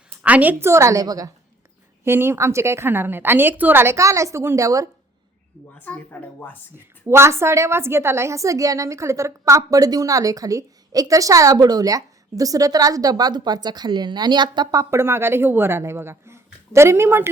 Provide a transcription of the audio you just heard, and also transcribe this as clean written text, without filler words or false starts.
आणि एक चोर आलाय बघा, ह्यांनी आमचे काही खाणार नाहीत. आणि एक चोर आलाय. का आलायस तू गुंड्यावर? वास घेत आलाय, वास घेत. वासाड्या वास घेत आलाय. ह्या सगळ्यांना मी खाली तर पापड देऊन आलोय खाली. एक तर शाळा बुडवल्या, दुसरं तर आज डबा दुपारचा खाल्लेला नाही आणि आता पापड मागायला हे वर आलाय बघा. तरी मी म्हटलं.